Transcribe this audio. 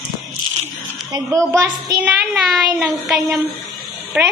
Nagbubukas si nanay ng kanyang.